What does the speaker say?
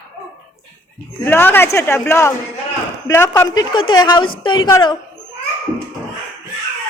Blog আছে ওটা, blog blog complete করতে হয়, হাউস তৈরি করো।